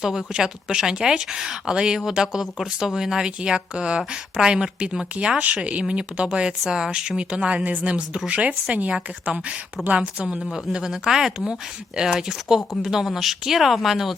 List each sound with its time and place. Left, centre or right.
0.0 s speech: centre; by 10.2 s right
10.5 s speech: centre